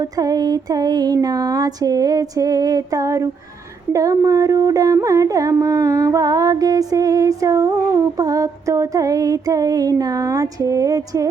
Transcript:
થઈ થઈ નાચે છે. તારું ડમરું ડમ ડમ વાગે છે, સૌ ભક્તો થઈ થઈ નાચે છે.